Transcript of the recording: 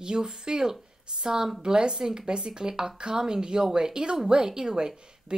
You feel some blessing basically are coming your way. Either way,